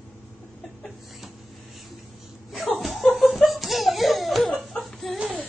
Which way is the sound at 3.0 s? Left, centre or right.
Left.